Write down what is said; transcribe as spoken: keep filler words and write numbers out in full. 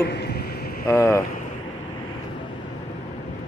Uh.